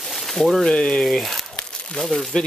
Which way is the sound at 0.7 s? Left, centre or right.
Centre.